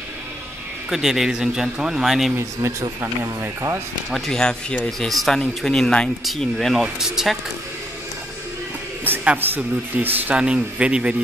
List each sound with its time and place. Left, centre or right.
0.8 s a man's voice: centre
2.6 s speech: right
4.1 s speech: centre
6.8 s a man's voice: centre
9.1 s a man's voice: right
9.6 s speech: right